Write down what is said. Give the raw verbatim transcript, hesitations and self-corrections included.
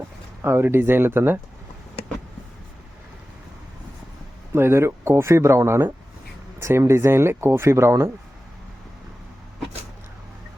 ആ ഒരു ഡിസൈനിൽ തന്നെ. ഇതൊരു കോഫി ബ്രൗൺ ആണ്. സെയിം ഡിസൈനിൽ കോഫി ബ്രൗൺ.